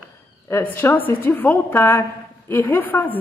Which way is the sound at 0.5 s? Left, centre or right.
Left.